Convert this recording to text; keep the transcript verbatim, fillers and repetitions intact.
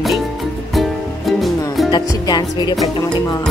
Dakshit dance video పెట్టమని మా.